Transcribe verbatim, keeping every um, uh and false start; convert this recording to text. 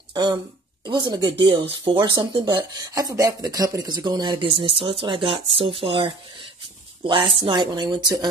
Um, it wasn't a good deal. It was four something, but I feel bad for the company because they're going out of business. So that's what I got so far last night when I went to.